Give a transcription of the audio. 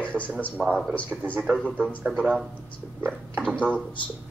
Χθες ένας μαύρος και τη ζήταγε το Instagram της, παιδιά. Και του το έδωσε.